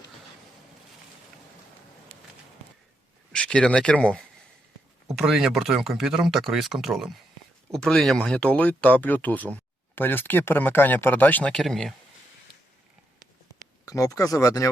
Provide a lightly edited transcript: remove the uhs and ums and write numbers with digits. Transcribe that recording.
Шкіряне кермо. Управління бортовим комп'ютером та круїз-контролем. Управління магнітолою та блютузом. Пелюстки перемикання передач на кермі. Кнопка заведення.